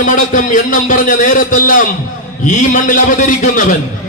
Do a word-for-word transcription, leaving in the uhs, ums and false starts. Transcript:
അടക്കം എണ്ണം പറഞ്ഞ നേരത്തെല്ലാം ഈ മണ്ണിൽ അവതരിക്കുന്നവൻ.